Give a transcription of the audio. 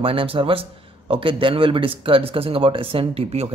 Domain name servers. Okay, then we'll be discussing about SNTP. Okay,